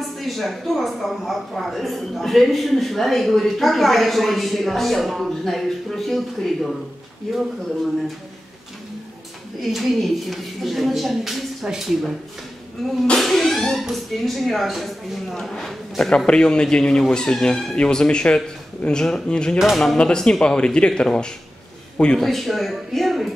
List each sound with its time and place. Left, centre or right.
0.0 s speech: centre
9.6 s speech: centre
15.5 s speech: centre
19.6 s speech: centre
20.0 s a man's voice: centre
22.2 s speech: centre